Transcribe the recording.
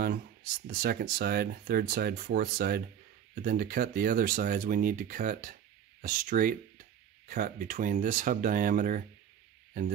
On the second side, third side, fourth side, but then to cut the other sides, we need to cut a straight cut between this hub diameter and